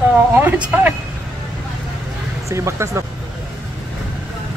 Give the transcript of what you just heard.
Oo, char. Sige, baktas na.